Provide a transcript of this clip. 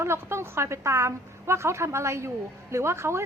เราก็ต้องคอยไปตามว่าเขาทำอะไรอยู่ หรือว่าเขา